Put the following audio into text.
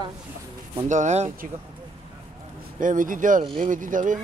Montón, ¿eh? Sí, chicos. Bien, mi Tito, bien, mi Tito, bien.